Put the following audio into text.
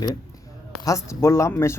First বললাম।